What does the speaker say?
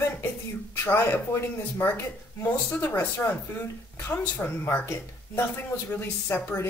Even if you try avoiding this market, most of the restaurant food comes from the market. Nothing was really separated.